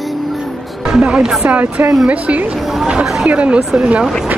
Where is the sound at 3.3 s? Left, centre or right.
Right.